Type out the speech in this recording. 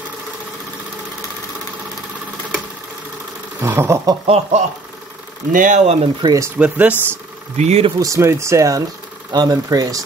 Now I'm impressed with this beautiful smooth sound. I'm impressed.